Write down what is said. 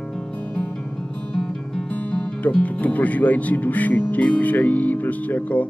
Tu prožívající duši tím, že jí prostě jako